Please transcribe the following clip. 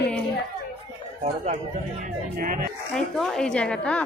এই তো এই জায়গাটা।